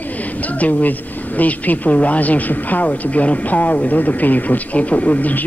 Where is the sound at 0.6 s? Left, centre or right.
Left.